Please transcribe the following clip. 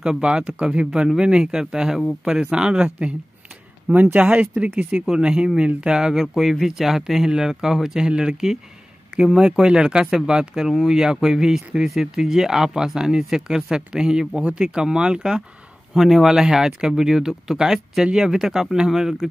का बात कभी बनबे नहीं करता है, वो परेशान रहते हैं। मनचाहा स्त्री किसी को नहीं मिलता। अगर कोई भी चाहते हैं, लड़का हो चाहे लड़की, कि मैं कोई लड़का से बात करूं या कोई भी स्त्री से, तो ये आप आसानी से कर सकते हैं। ये बहुत ही कमाल का होने वाला है आज का वीडियो। तो गाइस चलिए, अभी तक आपने हमारे